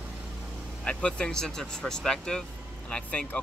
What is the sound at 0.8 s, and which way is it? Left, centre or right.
Speech, centre.